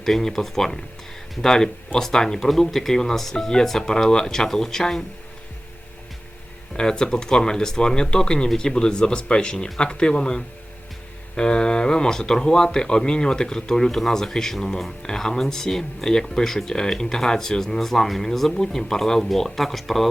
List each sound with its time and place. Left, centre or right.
0.0 s speech: centre
6.7 s speech: centre